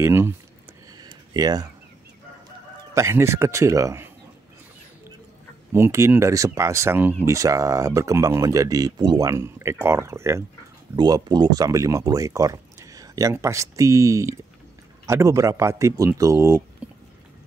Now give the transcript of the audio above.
Ya, teknis kecil. Mungkin dari sepasang bisa berkembang menjadi puluhan ekor ya, 20 sampai 50 ekor. Yang pasti ada beberapa tip untuk